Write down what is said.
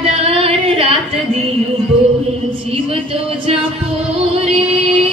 રાત દી ઉભો હું જીવતો જા પોરે.